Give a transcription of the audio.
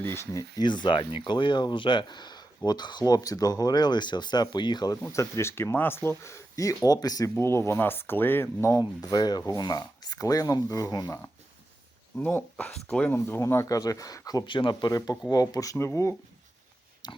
Лішні і задні. Коли я вже, от хлопці договорилися, все, поїхали. Ну, це трішки масло. І в описі було вона з клином двигуна. З клином двигуна. Ну, з клином двигуна, каже, хлопчина перепакував поршневу.